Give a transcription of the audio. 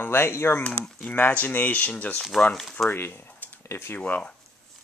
Let your imagination just run free, if you will.